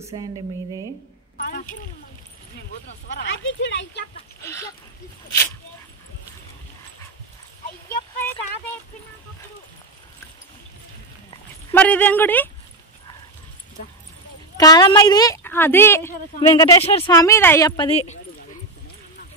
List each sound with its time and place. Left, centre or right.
0.0 s a woman's voice: centre
1.4 s speech: left
3.2 s speech: left
4.4 s a woman's voice: centre
11.2 s speech: centre
14.6 s a woman's voice: centre